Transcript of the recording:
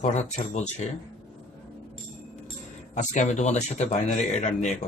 Farhad sir বলছে, আজকে আমি তোমাদের সাথে বাইনারি অ্যাডার নিয়ে।